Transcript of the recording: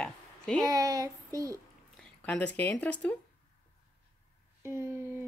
¿Sí? Sí. ¿Cuándo es que entras tú?